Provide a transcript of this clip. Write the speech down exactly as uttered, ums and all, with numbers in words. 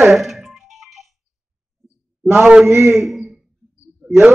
ನಾವು ಈ ಎಲ್ಲ.